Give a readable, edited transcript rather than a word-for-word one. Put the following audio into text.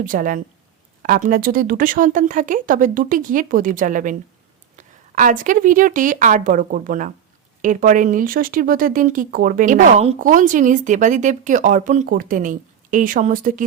জ্বালান। আপনার যদি দুটো সন্তান থাকে তবে দুটি ঘিয়ের প্রদীপ জ্বালাবেন। আজকের ভিডিওটি আর বড় করব না। এরপরে নীলষষ্ঠী ব্রতের দিন কি করবেন এবং কোন জিনিস দেবাদিদেবকে অর্পণ করতে নেই, এই সমস্ত।